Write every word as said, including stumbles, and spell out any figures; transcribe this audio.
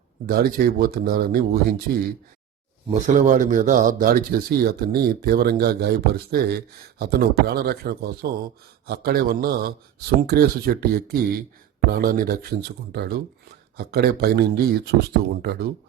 దాడి చేయబోతున్నారని ఊహించి ముసలివాడి మీద దాడి చేసి అతన్ని తీవ్రంగా గాయపరిస్తే అతను ప్రాణరక్షణ కోసం అక్కడే ఉన్న సుంక్రేసు చెట్టు ఎక్కి ప్రాణాన్ని రక్షించుకుంటాడు. అక్కడే పైనుండి చూస్తూ ఉంటాడు.